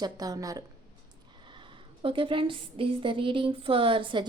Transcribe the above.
చెప్తా ఉన్నారు. Okay friends, this is the reading for.